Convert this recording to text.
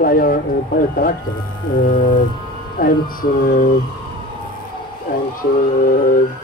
Player character and.